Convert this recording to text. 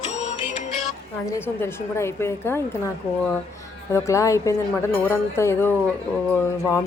ఆంజనేయ స్వామి దర్శనం కూడా అయిపోయాక ఇంకా నాకు అదొకలా అయిపోయింది అనమాట. నోరంతా ఏదో.